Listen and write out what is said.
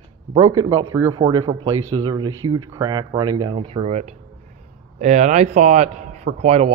Broke it in about 3 or 4 different places. There was a huge crack running down through it. And I thought for quite a